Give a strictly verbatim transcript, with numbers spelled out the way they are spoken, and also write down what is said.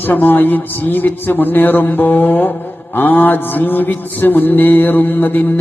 മായി ജീവിച്ച് മുന്നേറുമ്പോ ആ ജീവിച്ച് മുന്നേറുന്നതിന്.